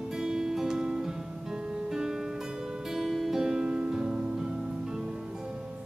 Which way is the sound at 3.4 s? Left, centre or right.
Centre.